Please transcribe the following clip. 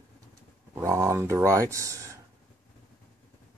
Ron DeRights.